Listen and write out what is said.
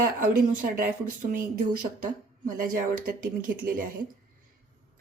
आवडीनुसार ड्रायफ्रूट्स तुम्ही घेऊ शकता. मला जे आवडतात ते मी घेतलेले आहेत.